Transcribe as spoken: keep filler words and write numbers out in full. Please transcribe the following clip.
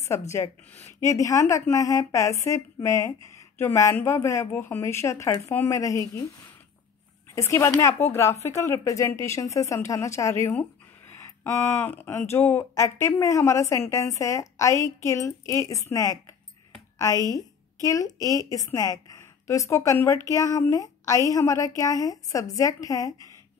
Subject. ये ध्यान रखना है, पैसिव में जो मैन वर्ब है वो हमेशा थर्ड फॉर्म में रहेगी। इसके बाद मैं आपको ग्राफिकल रिप्रेजेंटेशन से समझाना चाह रही हूँ। जो एक्टिव में हमारा सेंटेंस है I kill a snake, I kill a snake, तो इसको कन्वर्ट किया हमने। आई हमारा क्या है, सब्जेक्ट है।